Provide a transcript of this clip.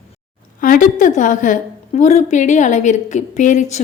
அடுத்ததாக ஒரு பிடி அளவிற்கு பேரிச்ச.